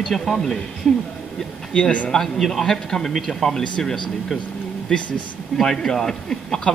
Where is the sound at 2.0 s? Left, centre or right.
Centre.